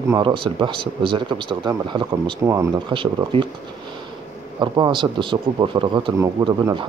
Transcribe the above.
مع رأس البحث، وذلك باستخدام الحلقة المصنوعة من الخشب الرقيق. 4. سد الثقوب والفراغات الموجودة بين.